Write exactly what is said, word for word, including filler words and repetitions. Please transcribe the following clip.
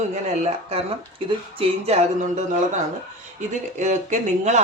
ഇങ്ങനെയല്ല, കാരണം ഇത് ചേഞ്ച് ആകുന്നുണ്ട് എന്നുള്ളതാണ്. ഇത് ഒക്കെ നിങ്ങൾ.